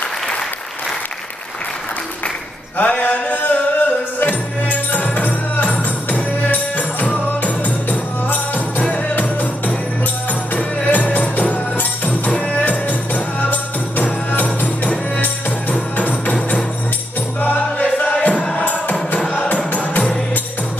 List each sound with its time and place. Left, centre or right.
2.8 s music: left
10.5 s music: left
12.3 s music: left
17.4 s music: left